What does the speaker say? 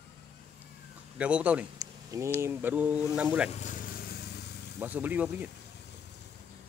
Dah berapa tahun ni? Ini baru 6 bulan. Masa beli berapa ringgit?